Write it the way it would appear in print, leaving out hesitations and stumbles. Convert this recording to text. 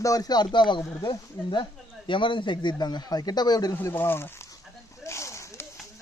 இந்த வருஷம் அடுத்ததாக பார்க்க போகிறது இந்த எமர்ஜென்சி எக்ஸிட் தாங்க. அது கிட்ட போய் எப்படின்னு சொல்லி பார்க்கலாம் வாங்க.